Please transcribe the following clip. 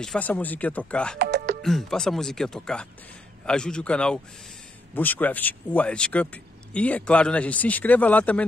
Faça a musiquinha tocar. Faça a musiquinha tocar. Ajude o canal Bushcraft Wild Cup. E é claro, né, gente? Se inscreva lá também.